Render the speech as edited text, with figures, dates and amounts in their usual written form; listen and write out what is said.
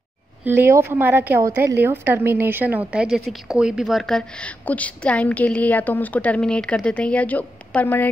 Lay off हमारा क्या होता है? Lay off termination होता है, जैसे कि कोई भी वर्कर कुछ टाइम के लिए या तो हम उसको टर्मिनेट कर देते हैं या जो परमानेंट।